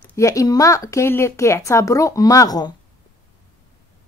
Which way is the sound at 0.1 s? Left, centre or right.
Left.